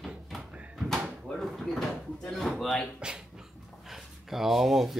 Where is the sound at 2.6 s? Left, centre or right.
Centre.